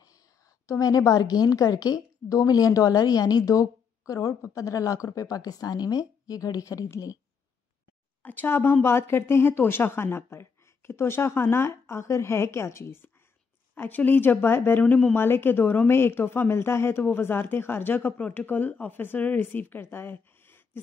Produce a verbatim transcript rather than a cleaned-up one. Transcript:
तो मैंने बारगेन करके दो मिलियन डॉलर यानी दो करोड़ पंद्रह लाख रुपए पाकिस्तानी में ये घड़ी ख़रीद ली। अच्छा, अब हम बात करते हैं तोशा खाना पर कि तोशा खाना आखिर है क्या चीज़। एक्चुअली जब बैरूनी ममालिक के दौरों में एक तोहफ़ा मिलता है तो वो वज़ारत ख़ारजा का protocol officer receive करता है।